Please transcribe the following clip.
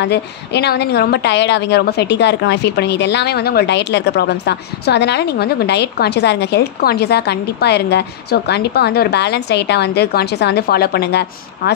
வந்து ஏன்னா வந்து நீங்கள் ரொம்ப டயர்டாவீங்க, ரொம்ப ஃபெட்டிகாக இருக்கிற மாதிரி ஃபீல் பண்ணுவீங்க. இது எல்லாமே வந்து உங்களோட டயட்டில் இருக்க ப்ராப்ளம்ஸ் தான். ஸோ அதனால் நீங்கள் வந்து உங்கள் டயட் கான்ஷியஸாக இருங்க, ஹெல்த் கான்ஷியஸாக கண்டிப்பாக இருங்க. ஸோ கண்டிப்பாக வந்து ஒரு பேலன்ஸ் டயட்டாக வந்து கான்ஷியஸாக வந்து ஃபாலோ பண்ணுங்கள்.